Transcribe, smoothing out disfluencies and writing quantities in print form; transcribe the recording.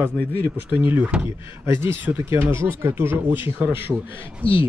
Разные двери, потому что они легкие. А здесь все-таки она жесткая, тоже очень хорошо. И